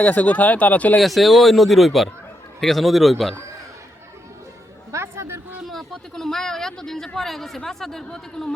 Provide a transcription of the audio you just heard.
গেছে কোথায়? তারা চলে গেছে ওই নদীর ওই পার, ঠিক আছে, নদীর ওই পার। বাচ্চাদের কোনো প্রতি কোনো মায়া, এতদিন যে পরে গেছে, বাচ্চাদের প্রতি কোনো।